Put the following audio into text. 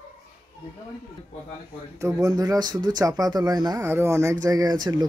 তো বন্ধুরা, শুধু চাপাতলায় না, আরও অনেক জায়গায় আছে।